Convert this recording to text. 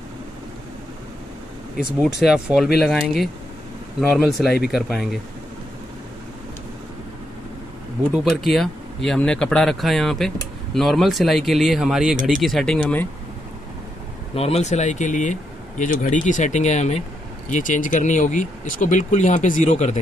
इस बूट से आप फॉल भी लगाएंगे, नॉर्मल सिलाई भी कर पाएंगे। बूट ऊपर किया, ये हमने कपड़ा रखा है यहाँ पे। नॉर्मल सिलाई के लिए हमारी ये घड़ी की सेटिंग, हमें नॉर्मल सिलाई के लिए ये जो घड़ी की सेटिंग है हमें ये चेंज करनी होगी। इसको बिल्कुल यहाँ पे ज़ीरो कर दें।